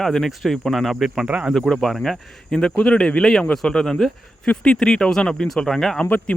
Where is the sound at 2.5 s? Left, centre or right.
Centre.